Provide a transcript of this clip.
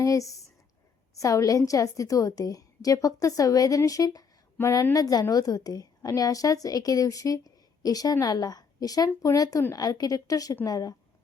हे सावल्यांचे अस्तित्व होते, जे फक्त संवेदनशील मनांनाच जाणवत होते. आणि अशाच एके दिवशी ईशान आला. ईशान पुण्यातून आर्किटेक्चर शिकणारा.